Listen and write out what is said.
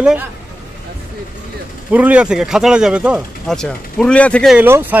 পুরুলিয়া থেকে খাতড়া যাবে তো? আচ্ছা, পুরুলিয়া থেকে এলো।